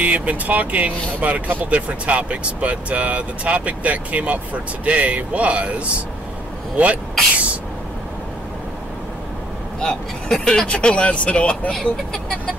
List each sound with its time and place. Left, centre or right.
0.0 s speech: right
6.8 s speech: right
9.8 s speech: centre
11.7 s speech: centre